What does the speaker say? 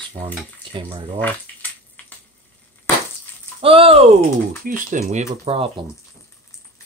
This one came right off. Oh, Houston, we have a problem.